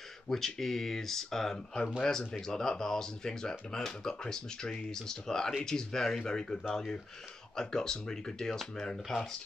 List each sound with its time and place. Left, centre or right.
0.3 s speech: centre